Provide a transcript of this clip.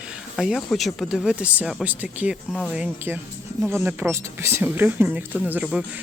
А я хочу подивитися ось такі маленькі. Ну, вони просто по 7 гривень, ніхто не зробив.